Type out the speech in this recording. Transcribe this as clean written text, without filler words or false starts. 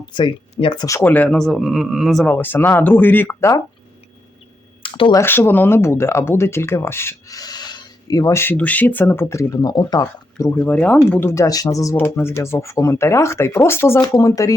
цей, як це в школі називалося, на другий рік, да? То легше воно не буде, а буде тільки важче. І вашій душі це не потрібно. Отак, другий варіант. Буду вдячна за зворотний зв'язок в коментарях та й просто за коментарі.